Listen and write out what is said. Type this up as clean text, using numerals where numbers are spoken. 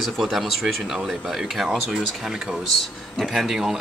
This is for demonstration only, but you can also use chemicals depending on the